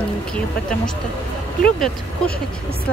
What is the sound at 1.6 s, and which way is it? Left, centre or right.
Speech, centre.